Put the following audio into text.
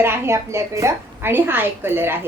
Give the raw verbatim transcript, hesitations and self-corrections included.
आहे आपल्याकडं आणि हा एक कलर आहे.